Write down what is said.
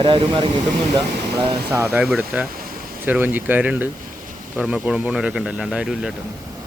ആരും ഇറങ്ങിയിട്ടൊന്നുമില്ല. നമ്മളെ സാധാ ഇവിടുത്തെ ചെറുവഞ്ചിക്കാരുണ്ട്, പുറമേക്കോളം പോണവരൊക്കെ ഉണ്ട്, അല്ലാണ്ട് ആരും ഇല്ല കേട്ടോ.